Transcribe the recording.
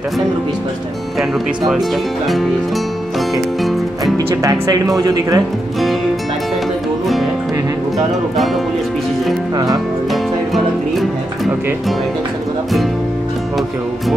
10 rupees per stem. 10 rupees per stem. Okay. And पीछे back side में वो जो दिख रहा है, ये बैक साइड में दोनों है, रोटाना रोटाना बोले स्पीशीज है। हाँ। और लेफ्ट साइड वाला ग्रीन है। Okay. Right hand side वाला पिंक। ओके, वो।